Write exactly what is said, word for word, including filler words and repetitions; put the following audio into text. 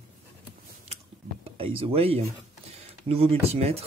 By the way, nouveau multimètre.